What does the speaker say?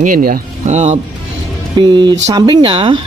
Angin ya. Di sampingnya.